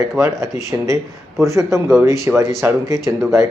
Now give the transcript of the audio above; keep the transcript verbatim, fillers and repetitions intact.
Gaikwad, Atish Shinde, Purushottam Gawali, Shivaji Salunke, Chandu Gaikwad.